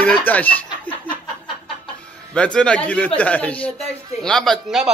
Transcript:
Guillotage. Batie na guillotage. Nga.